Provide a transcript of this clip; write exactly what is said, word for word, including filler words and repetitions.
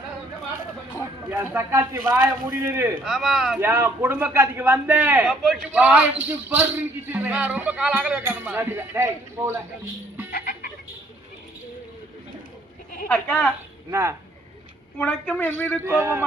என் தக்காச்சி வாய மூடினு. ஆமா. என் குடும்ப காதிக்கு வந்தேன், வாயை பிடிச்சு பர்ருன்னு கிச்சிருவேன். ரொம்ப கால அகல வைக்காதம்மா. டேய் போல. அக்கா, என்ன உனக்கும் என் மீது கோபமா?